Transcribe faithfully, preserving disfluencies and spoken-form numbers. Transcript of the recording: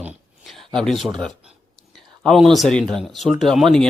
அப்படின்னு சொல்கிறார். அவங்களும் சரின்றாங்க. சொல்லிட்டு, அம்மா நீங்கள்.